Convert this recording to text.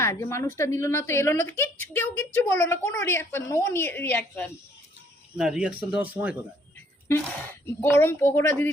যে মানুষটা নিল না তো এলো না তো কিচ্ছু, কেউ কিচ্ছু বলো না, কোনো reaction, no reaction. না, রিয়াকশন দেওয়ার সময় কোথায়? গরম পকোড়া যদি।